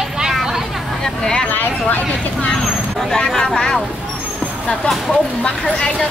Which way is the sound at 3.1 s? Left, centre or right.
Centre.